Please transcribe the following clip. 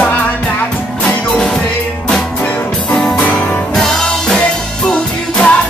Find out you need old paying too. Now I'm getting fooled, you got.